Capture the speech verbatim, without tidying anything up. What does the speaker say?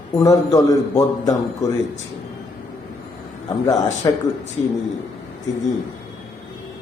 ওনার দলের বদনাম করেছে। আমরা আশা করছি তিনি।